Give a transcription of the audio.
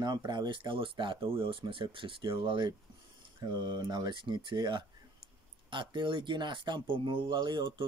Nám právě stalo s tátou, jo, jsme se přistěhovali na vesnici a ty lidi nás tam pomlouvali o to,